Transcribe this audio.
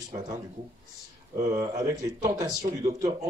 Ce matin, du coup, avec les tentations du docteur.